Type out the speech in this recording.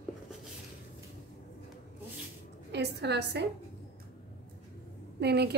इस तरह से देने के।